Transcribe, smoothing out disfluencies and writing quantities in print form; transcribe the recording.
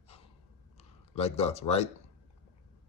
Like that, right?